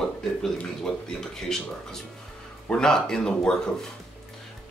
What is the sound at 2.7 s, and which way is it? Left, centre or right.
Speech, centre.